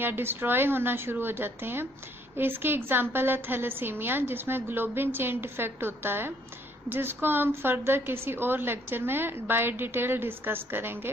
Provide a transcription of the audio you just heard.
या डिस्ट्रॉय होना शुरू हो जाते हैं। इसकी एग्जांपल है थैलेसीमिया, जिसमें globin chain defect होता है, जिसको हम फर्दर किसी और लेक्चर में bye detail discuss करेंगे।